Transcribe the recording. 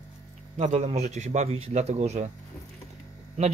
Na dole możecie się bawić, dlatego że na